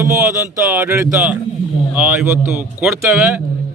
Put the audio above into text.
ಉತ್ತಮವಾದಂಥ ಆಡಳಿತ ಇವತ್ತು ಕೊಡ್ತೇವೆ.